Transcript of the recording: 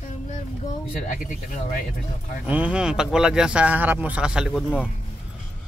You said I can take the middle, right? If there's no car. Pag wala dyan sa harap mo, saka sa likod mo.